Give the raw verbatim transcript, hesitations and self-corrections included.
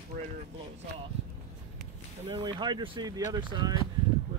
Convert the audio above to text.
Operator, it blows off. And then we hydroseed the other side with